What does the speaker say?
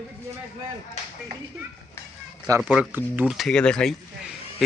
তারপর একটু দূর থেকে দেখাই।